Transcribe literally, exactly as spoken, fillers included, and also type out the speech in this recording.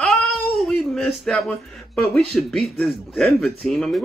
Oh, we missed that one. But we should beat this Denver team. I mean,